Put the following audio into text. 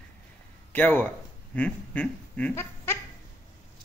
क्या हुआ? हम्म हम्म हम्म।